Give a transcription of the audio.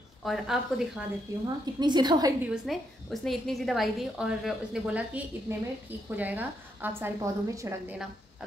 और आपको दिखा देती हूँ, हाँ कितनी सी दवाई दी उसने। उसने इतनी सी दवाई दी और उसने बोला कि इतने में ठीक हो जाएगा, आप सारे पौधों में छिड़क देना।